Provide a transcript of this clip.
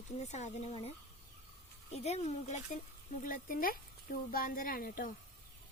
സാധനമാണ് ഇത്. മുകുളത്തിന്റെ രൂപാന്തരമാണ് കേട്ടോ.